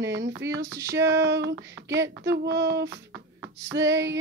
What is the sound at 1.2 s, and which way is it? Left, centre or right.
Speech, right.